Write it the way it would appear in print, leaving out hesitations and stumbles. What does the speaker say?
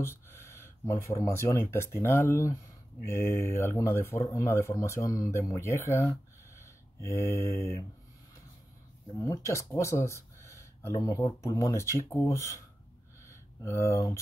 Malformación intestinal, una deformación de molleja, muchas cosas, a lo mejor pulmones chicos, un